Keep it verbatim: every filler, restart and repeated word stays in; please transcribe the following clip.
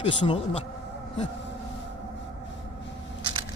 Yapıyorsun oğlum bak.